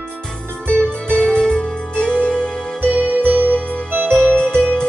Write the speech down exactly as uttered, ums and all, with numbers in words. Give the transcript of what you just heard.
(no speech)